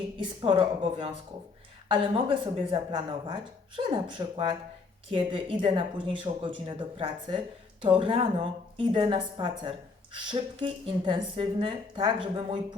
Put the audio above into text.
I sporo obowiązków, ale mogę sobie zaplanować, że na przykład kiedy idę na późniejszą godzinę do pracy, to rano idę na spacer. Szybki, intensywny, tak żeby mój